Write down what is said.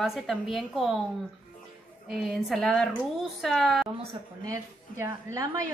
Hace también con ensalada rusa. Vamos a poner ya la mayonesa.